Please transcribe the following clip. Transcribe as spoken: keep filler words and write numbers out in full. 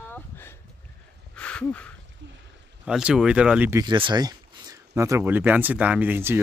अहिले चाहिँ वेदर अलिक बिग्रेछ है, नत्र भोलि बिहान चाहिँ दामी देखिन्छ यो।